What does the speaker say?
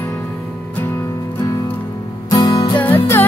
(no speech)